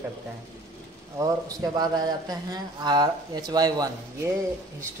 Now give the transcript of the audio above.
करते हैं। और उसके बाद आ जाते हैं HY1, ये हिस्ट्री।